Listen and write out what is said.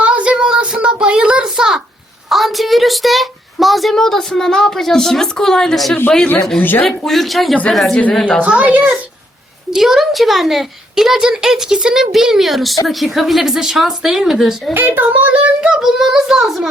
Malzeme odasında bayılırsa antivirüs de malzeme odasında ne yapacağız? İşimiz kolaylaşır, bayılır. Uyuyacak. Direkt uyurken yaparız Bize vereceğiz, evet, iğneyi. Hayır. Diyorum ki ben de ilacın etkisini bilmiyoruz. Dakika bile bize şans değil midir? Damarlarını da bulmamız lazım.